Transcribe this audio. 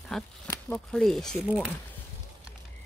ผักบรอกโคลีสีม่วง